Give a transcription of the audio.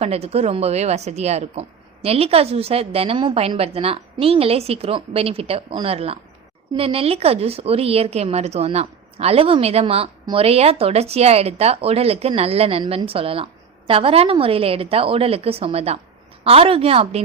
பண்ணுறதுக்கு ரொம்பவே வசதியாக இருக்கும். நெல்லிக்காய் ஜூஸை தினமும் பயன்படுத்தினா நீங்களே சீக்கிரம் பெனிஃபிட்டை உணரலாம். இந்த நெல்லிக்காய் ஜூஸ் ஒரு இயற்கை மருத்துவம் தான். அளவு மிதமாக முறையாக தொடர்ச்சியாக எடுத்தால் உடலுக்கு நல்ல நண்பன் சொல்லலாம். தவறான முறையில் எடுத்தால் உடலுக்கு சுமைதான். ஆரோக்கியம் அப்படின்னு.